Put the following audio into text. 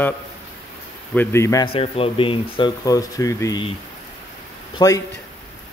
Up with the mass airflow being so close to the plate.